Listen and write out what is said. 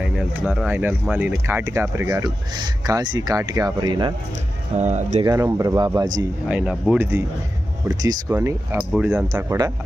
ఆయన వెళ్తున్నారు. ఆయన వెనకమాల ఈయన కాటికాపరి గారు, కాశీ కాటికాపరి ఈయన దిగానంబర బాబాజీ. ఆయన బూడిది ఇప్పుడు తీసుకొని ఆ బూడిదంతా కూడా.